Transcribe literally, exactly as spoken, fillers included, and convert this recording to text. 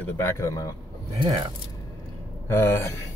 To the back of the mouth. Yeah. Uh,